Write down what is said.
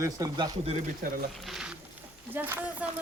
Sir, दाखवते रे बिचाराला. जास्त.